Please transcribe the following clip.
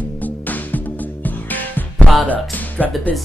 Products drive the business.